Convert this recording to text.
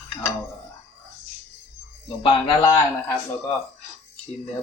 เอา ขนมปังด้านล่างนะครับ แล้วก็ ชิ้นเนื้อ